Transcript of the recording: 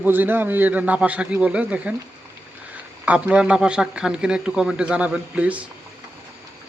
বুঝি না আমি, এটা নাপা শাকই বলে। দেখেন আপনারা নাপা শাক খান কিনা একটু কমেন্টে জানাবেন প্লিজ।